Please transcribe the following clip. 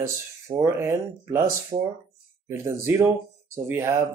4n plus 4 greater than 0. So we have